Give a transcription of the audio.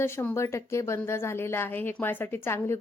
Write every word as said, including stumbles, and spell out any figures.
शंभर टक्के बंद झालेलं आहे. हे माझ्यासाठी चांगली.